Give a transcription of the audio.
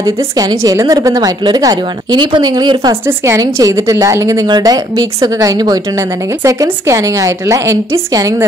ആദ്യത്തെ സ്കാനിങ് ചെയ്യൽ നിർബന്ധമായിട്ടുള്ള ഒരു കാര്യമാണ്. ഇനിയിപ്പോൾ നിങ്ങൾ ഈ ഒരു ഫസ്റ്റ് സ്കാനിങ് ചെയ്തിട്ടില്ല, അല്ലെങ്കിൽ നിങ്ങളുടെ വീക്സ് ഒക്കെ കഴിഞ്ഞു പോയിട്ടുണ്ടെന്നുണ്ടെങ്കിൽ സെക്കൻഡ് സ്കാനിങ് ആയിട്ടുള്ള NT scanning.